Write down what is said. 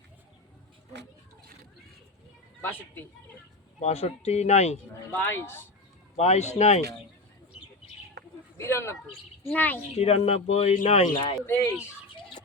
62। 62 নাই। 22। 22 নাই। 92। নাই। 93 নাই। 23।